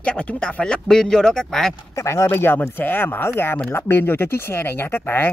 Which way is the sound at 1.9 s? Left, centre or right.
Left.